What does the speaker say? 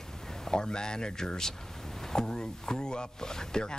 Our managers grew up, their